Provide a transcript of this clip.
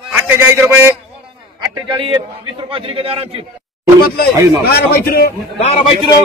48 रुपये, 48, 20 रुपये श्री आरामशीर. 10 रुपये किलो, 10 रुपये किलो.